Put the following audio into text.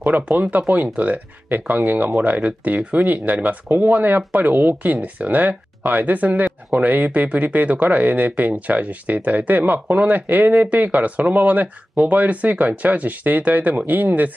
これはポンタポイントで還元がもらえるっていう風になります。ここがね、やっぱり大きいんですよね。はい。ですんで、この auPay プリペイドから ANAPay にチャージしていただいて、まあ、このね、ANAPay からそのままね、モバイル Suica にチャージしていただいてもいいんです。